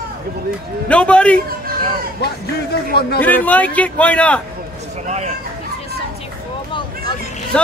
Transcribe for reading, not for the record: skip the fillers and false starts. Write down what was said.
Nobody? Jesus. You didn't like it? Why not? It's just something formal.